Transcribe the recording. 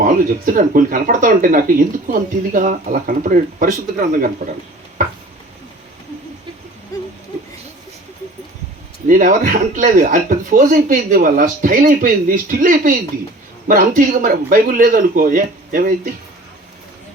మామూలుగా చెప్తున్నాను, కొన్ని కనపడతా ఉంటే నాకు ఎందుకు అంత ఇదిగా అలా కనపడే పరిశుద్ధ గ్రంథం కనపడాలి. నేను ఎవరిని అంటలేదు, అది పెద్ద ఫోజ్ అయిపోయింది, వాళ్ళ స్టైల్ అయిపోయింది, స్టిల్ అయిపోయింది. మరి అంత ఇదిగా మరి బైబుల్ లేదనుకో ఏమైంది?